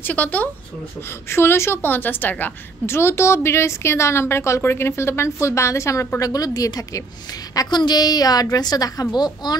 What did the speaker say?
কত? 1650 টাকা। দ্রুত ভিডিও স্ক্রিনে দেওয়া নাম্বারে কল করে কিনে ফেলতে পারেন। ফুল বাংলাদেশে আমরা প্রোডাক্টগুলো দিয়ে থাকি। এখন যেই ড্রেসটা দেখাবো।